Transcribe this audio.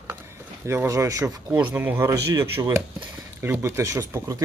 Я вважаю, що в кожному гаражі, якщо ви любите щось покрутити,